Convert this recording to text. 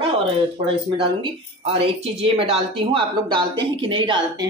और थोड़ा इसमें डालूंगी। और एक चीज़ ये मैं डालती हूँ, आप लोग डालते हैं कि नहीं डालते हैं।